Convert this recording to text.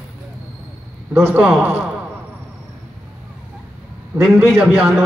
दोस्तों, दिन भी जब ये आंदोलन।